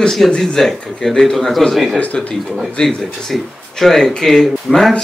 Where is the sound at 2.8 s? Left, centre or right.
Centre.